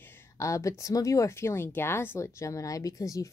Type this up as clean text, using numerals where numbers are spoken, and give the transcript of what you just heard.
But some of you are feeling gaslit, Gemini, because you